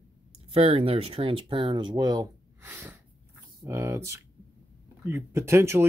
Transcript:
Fairing there's transparent as well. You potentially